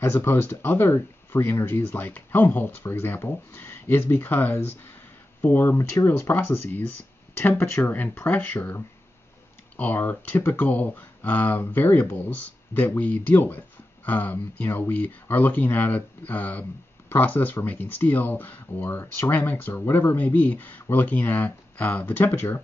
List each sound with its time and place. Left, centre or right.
0.0 s speech: left